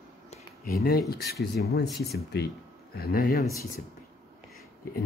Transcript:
هنا excusez-moi نسيت b، هنايا نسيت b.